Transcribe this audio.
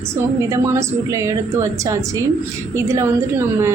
So மிதமான சூட்டில் எடுத்து வச்சாச்சு. இதில் வந்துட்டு நம்ம.